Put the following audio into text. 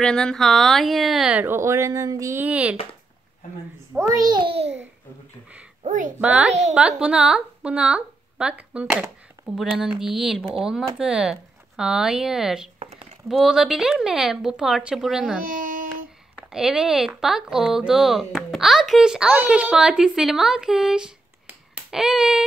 Oranın hayır. O oranın değil. Hemen dizini. Öbür köy. Bak, bak bunu al. Bunu al. Bak bunu tak. Bu buranın değil. Bu olmadı. Hayır. Bu olabilir mi? Bu parça buranın. Evet, bak oldu. Alkış, alkış Fatih Selim, alkış. Evet.